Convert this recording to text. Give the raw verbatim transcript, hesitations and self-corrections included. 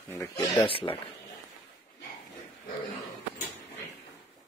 देखिए दस लाख।